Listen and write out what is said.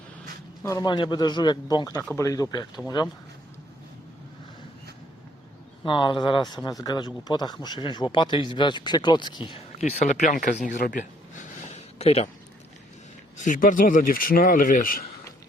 Normalnie będę żył jak bąk na kobylej dupie, jak to mówią. No ale zaraz zamiast gadać o głupotach, muszę wziąć łopatę i zbierać psie klocki. Jakieś lepiankę z nich zrobię. Kejra. Jesteś bardzo ładna dziewczyna, ale wiesz.